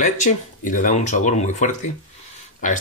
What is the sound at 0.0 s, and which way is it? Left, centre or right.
Speech, left.